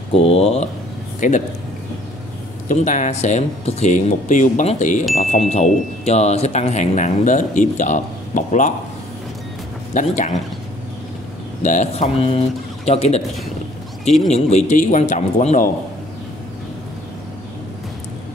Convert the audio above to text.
Của kẻ địch. Chúng ta sẽ thực hiện mục tiêu bắn tỉa và phòng thủ, chờ xe tăng hạng nặng đến yểm trợ, bọc lót, đánh chặn để không cho kẻ địch chiếm những vị trí quan trọng của bản đồ.